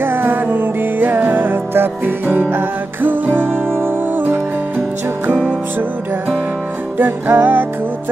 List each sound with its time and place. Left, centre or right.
0.0 s music: right
7.0 s music: right